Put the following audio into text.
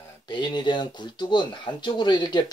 배인이 되는 굴뚝은 한쪽으로 이렇게.